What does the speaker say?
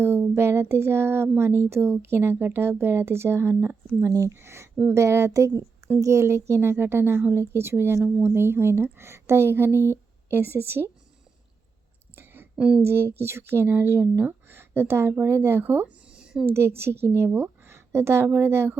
তো বেড়াতে যাওয়া মানেই তো কেনাকাটা, বেড়াতে যাওয়া না মানে বেড়াতে গেলে কেনাকাটা না হলে কিছু যেন মনেই হয় না। তাই এখানে এসেছি যে কিছু কেনার জন্য। তো তারপরে দেখো দেখছি কি নেব। তো তারপরে দেখো।